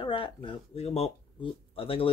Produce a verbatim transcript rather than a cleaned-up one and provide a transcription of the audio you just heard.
All right, no, leave them up. I think.